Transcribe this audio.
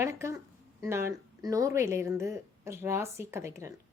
வணக்கம், நான் நோர்வேயிலிருந்து ராசி கதைக்கிறேன்.